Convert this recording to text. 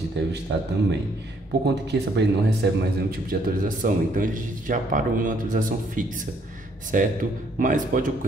Deve estar também. Por conta que esse aparelho não recebe mais nenhum tipo de atualização, então ele já parou em uma atualização fixa, certo? Mas pode ocorrer.